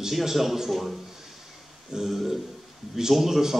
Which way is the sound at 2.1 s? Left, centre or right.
Centre.